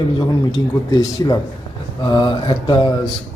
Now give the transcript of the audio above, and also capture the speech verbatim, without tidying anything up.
আমি যখন মিটিং করতে এসেছিলাম, আহ, একটা।